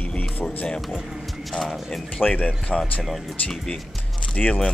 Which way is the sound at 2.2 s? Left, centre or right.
Left.